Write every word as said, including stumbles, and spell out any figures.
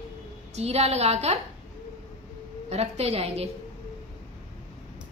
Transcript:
चीरा लगाकर रखते जाएंगे।